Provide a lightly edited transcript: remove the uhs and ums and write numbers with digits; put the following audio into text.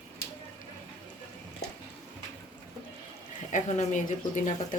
এখন আমি এই যে পুদিনা পাতা।